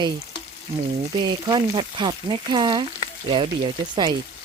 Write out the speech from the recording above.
หมูเบคอนผัดๆนะคะ แล้วเดี๋ยวจะใส่